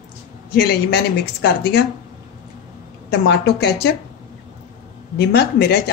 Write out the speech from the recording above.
ये लीजिए, मैंने मिक्स कर दिया। टमाटो केचप, नमक, मिर्च।